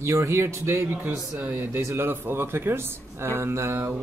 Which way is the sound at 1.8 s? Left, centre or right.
Right.